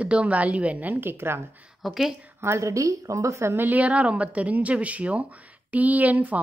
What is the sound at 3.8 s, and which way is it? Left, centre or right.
Speech, right.